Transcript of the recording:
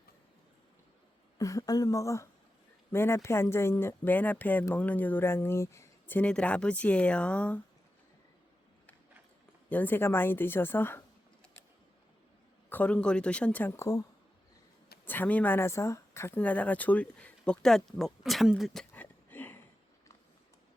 얼른 먹어. 맨 앞에 앉아있는, 맨 앞에 먹는 요 노랑이 쟤네들 아버지예요. 연세가 많이 드셔서 걸음걸이도 시원찮고 잠이 많아서 가끔 가다가 먹다 잠들.